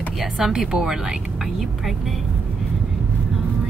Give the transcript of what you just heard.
Yeah, some people were like, are you pregnant? I'm